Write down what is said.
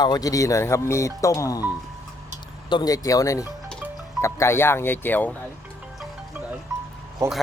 ก็จะดีหน่อยนะครับ มีต้มยายเจ๋วนะนี่ กับไก่ย่างยายเจ๋ว ไหน ไหน ของใคร